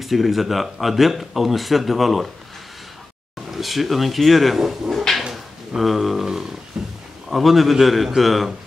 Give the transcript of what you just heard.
X, Y, Z, dar adept a unui set de valori. Și în încheiere, având în vedere că